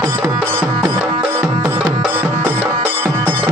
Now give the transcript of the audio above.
(no speech)